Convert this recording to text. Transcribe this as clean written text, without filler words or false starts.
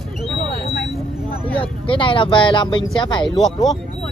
Cái này là về là mình sẽ phải luộc đúng không?